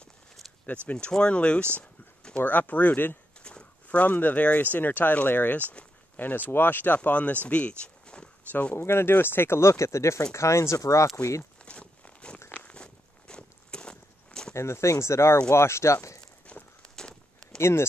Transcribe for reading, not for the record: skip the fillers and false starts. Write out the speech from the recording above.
that's been torn loose or uprooted from the various intertidal areas and it's washed up on this beach. So what we're going to do is take a look at the different kinds of rockweed and the things that are washed up in this.